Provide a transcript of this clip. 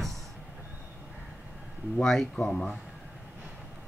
Y comma.